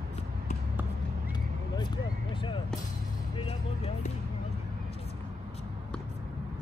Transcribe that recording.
Oh, nice shot, nice shot. Hey, that one behind you.